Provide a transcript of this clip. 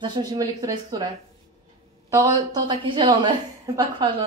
Zawsze mi się myli, które jest które. To takie zielone, bakłażan.